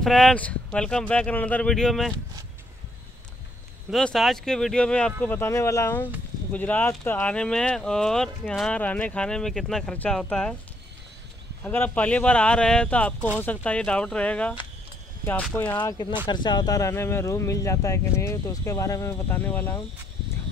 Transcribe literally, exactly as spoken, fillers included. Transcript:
Friends, welcome back in another video में। दोस्त, आज के वीडियो में आपको बताने वाला हूँ गुजरात आने में और यहाँ रहने खाने में कितना खर्चा होता है। अगर आप पहली बार आ रहे हैं तो आपको हो सकता है ये डाउट रहेगा कि आपको यहाँ कितना खर्चा होता है रहने में, रूम मिल जाता है कि नहीं, तो उसके बारे में बताने वाला हूँ।